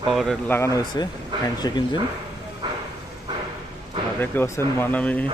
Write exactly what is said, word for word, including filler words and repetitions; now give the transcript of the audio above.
পাওয়ারের লাগানো হয়েছে হ্যান্ডশেক ইঞ্জিন। আর দেখতে পাচ্ছেন মানামি।